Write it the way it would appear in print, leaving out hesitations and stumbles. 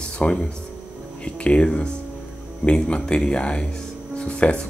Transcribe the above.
Sonhos, riquezas, bens materiais, sucesso.